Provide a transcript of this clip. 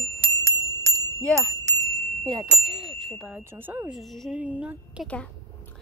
Yeah. Je fais pas de chanson, je suis une caca.